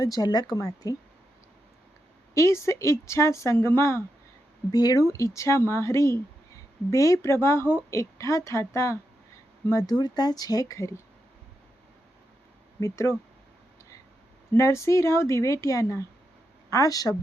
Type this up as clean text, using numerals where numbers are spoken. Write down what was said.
ઝલકમાંથી. ઈસ ઈચ્છા સંગમાં ભેળું ઈચ્છા માહરી, બે પ્રવાહો એકઠા થાતા મધુરતા છે ખરી. મિત્રો, નરસિંહરાવ દિવેટિયાના આ શબ્દો.